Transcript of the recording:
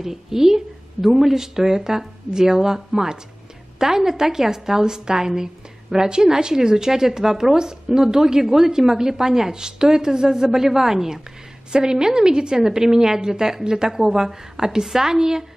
И думали, что это делала мать. Тайна так и осталась тайной. Врачи начали изучать этот вопрос, но долгие годы не могли понять, что это за заболевание. Современная медицина применяет для такого описания.